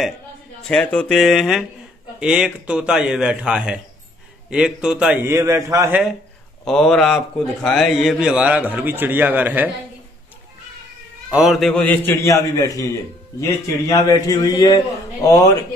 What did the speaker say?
6 तोते हैं, एक तोता ये बैठा है, एक तोता ये बैठा है। और आपको दिखाया, ये भी हमारा घर भी चिड़ियाघर है। और देखो ये चिड़िया भी बैठी है, ये चिड़िया बैठी हुई है। और।